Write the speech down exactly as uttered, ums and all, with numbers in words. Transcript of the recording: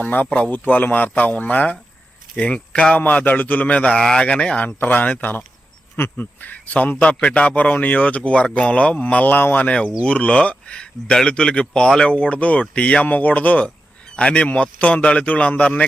ఉన్నా, ప్రభుత్వాలు మారుతా ఉన్నా ఇంకా మా దళితుల మీద ఆగని అంటరాని తనం. సొంత పిఠాపురం నియోజకవర్గంలో మల్లాం అనే ఊర్లో దళితులకి పాలు ఇవ్వకూడదు, టీ అమ్మకూడదు అని మొత్తం దళితులందరినీ.